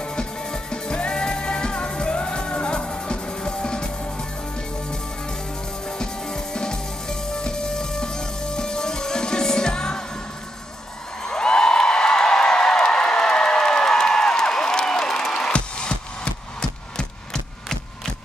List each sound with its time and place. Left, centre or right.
0.0 s music: centre
5.9 s music: centre
11.2 s a sound: centre